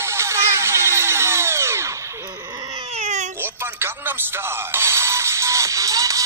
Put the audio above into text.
Oppan Gangnam Style.